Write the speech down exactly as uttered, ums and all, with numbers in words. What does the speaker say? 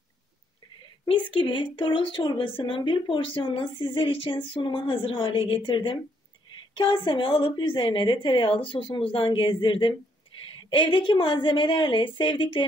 Mis gibi toroz çorbasının bir porsiyonunu sizler için sunuma hazır hale getirdim. Kaseme alıp üzerine de tereyağlı sosumuzdan gezdirdim. Evdeki malzemelerle sevdikleriniz